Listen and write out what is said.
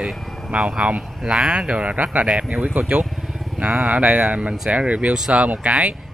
Màu hồng, lá rồi là rất là đẹp nha quý cô chú. Đó, ở đây là mình sẽ review sơ một cái.